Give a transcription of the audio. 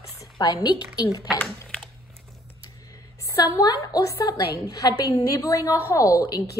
By Mick Inkpen. Someone or something had been nibbling a hole in